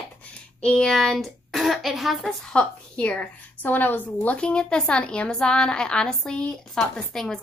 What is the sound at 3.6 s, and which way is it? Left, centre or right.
A woman's voice, left.